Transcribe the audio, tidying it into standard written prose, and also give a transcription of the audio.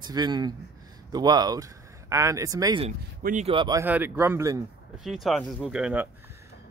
In the world, and it's amazing. When you go up, I heard it grumbling a few times as we were going up.